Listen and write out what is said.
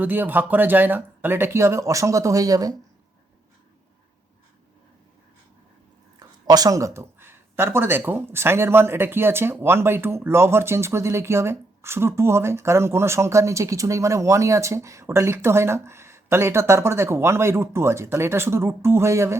দিয়ে ভাগ করা যায় না, তাহলে এটা কী হবে? অসঙ্গত হয়ে যাবে, অসঙ্গত। তারপরে দেখো সাইনের মান এটা কি আছে? 1/2, লব হর চেঞ্জ করে দিলে কী হবে? শুধু 2 হবে, কারণ কোনো সংখ্যার নিচে কিছু নেই, মানে 1ই আছে, ওটা লিখতে হয় না। তাহলে এটা তারপরে দেখো 1/√2 আছে, তাহলে এটা শুধু √2 হয়ে যাবে।